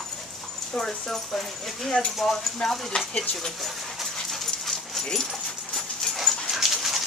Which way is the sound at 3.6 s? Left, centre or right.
Centre.